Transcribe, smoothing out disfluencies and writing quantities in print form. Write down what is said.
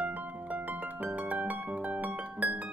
(no speech)